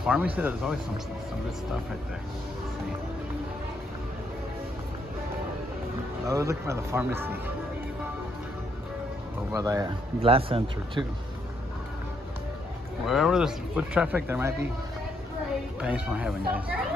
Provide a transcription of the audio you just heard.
Pharmacy, there's always some good stuff right there. Let's see. I always look by the pharmacy. Over the glass center too. Wherever there's foot traffic, there might be pennies from heaven, guys.